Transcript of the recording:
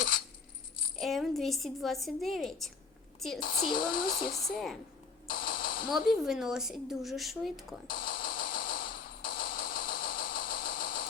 М229. Цілимось і все. Мобів виносить дуже швидко.